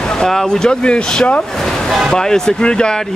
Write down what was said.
We just been shot by a security guard.